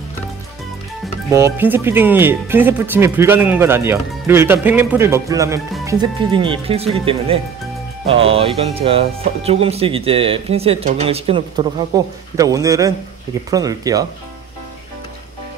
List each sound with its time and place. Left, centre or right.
1.3 s speech: centre